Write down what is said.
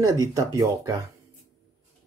Di tapioca.